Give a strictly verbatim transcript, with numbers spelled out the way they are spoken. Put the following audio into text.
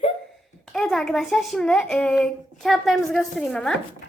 Evet arkadaşlar, şimdi e, kağıtlarımızı göstereyim hemen.